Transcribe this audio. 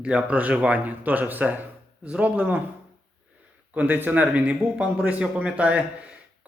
Для проживання. Теж все зроблено. Кондиціонер він і був, пан Борис його пам'ятає.